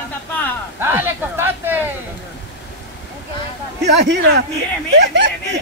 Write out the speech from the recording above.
Dale, costate. Mira, mira. Mire, mire, mire, mire.